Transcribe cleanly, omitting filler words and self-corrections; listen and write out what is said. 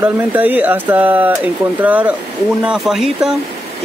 Realmente ahí hasta encontrar una fajita.